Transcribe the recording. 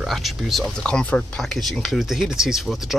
Attributes of the Comfort package include the heated seats for both the driver.